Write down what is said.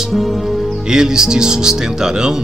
Eles te sustentarão.